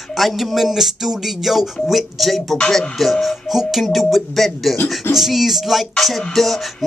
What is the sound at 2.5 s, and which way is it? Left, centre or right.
Speech, centre.